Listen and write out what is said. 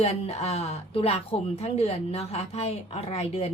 อนตุลาคมทั้งเดือนนะคะไพ่รายเดือน